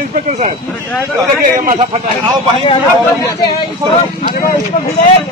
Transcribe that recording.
Inspector साहब, देखिए माथा फटा है। आओ।